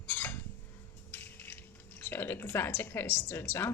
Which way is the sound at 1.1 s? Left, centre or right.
Left.